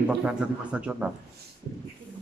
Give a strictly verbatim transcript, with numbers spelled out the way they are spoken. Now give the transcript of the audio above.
L'importanza di questa giornata?